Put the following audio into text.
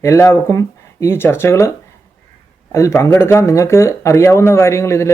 എല്ലാവർക്കും ഈ ചർച്ചകൾ അതിൽ പങ്കെടുക്കാം. നിങ്ങൾക്ക് അറിയാവുന്ന കാര്യങ്ങൾ ഇതിൽ.